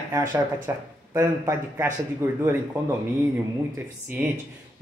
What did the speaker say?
É uma chave para tirar tampa de caixa de gordura em condomínio, muito eficiente.